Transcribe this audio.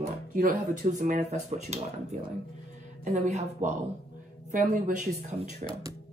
You don't have the tools to manifest what you want, I'm feeling. And then we have, whoa, family wishes come true.